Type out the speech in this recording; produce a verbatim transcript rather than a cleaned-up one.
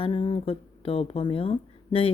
것도 보며 너희.